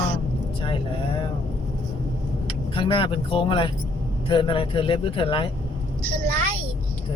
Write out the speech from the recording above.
ใช่แล้ว ข้างหน้าเป็นโค้งอะไร turn อะไร turn left หรือ turn right Turn right.